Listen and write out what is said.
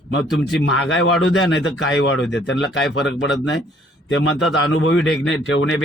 मग तुमची महागाई वाढू द्या, नाही तर काही वाढू द्या, त्यांना काय फरक पडत नाही. ते म्हणतात अनुभवी ठेवणे.